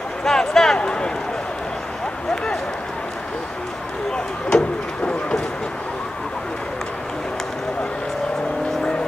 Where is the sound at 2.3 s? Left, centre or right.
Centre.